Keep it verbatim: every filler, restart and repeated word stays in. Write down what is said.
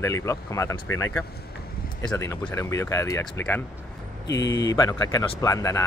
Daily vlog, com a Transpirenaica, és a dir, no pujaré un vídeo cada dia explicant. I, bueno, crec que no és plan d'anar.